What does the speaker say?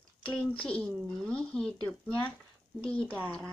Kelinci ini hidupnya di darat.